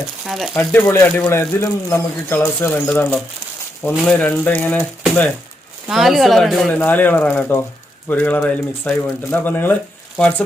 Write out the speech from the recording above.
അതെ. അടിപൊളി അടിപൊളി. ഇതിലും നമുക്ക് കളേഴ്സുകൾ ഉണ്ട്. ഇതാണ്ടോ, ഒന്ന്, രണ്ട്, ഇങ്ങനെ അല്ലേ? നാല് കളർ. അടിപൊളി, നാല് കളറാണ് കേട്ടോ. ഒരു കളർ അതിൽ മിക്സ് ആയി പോയിട്ടുണ്ട്. അപ്പൊ നിങ്ങൾ വാട്സപ്പ്.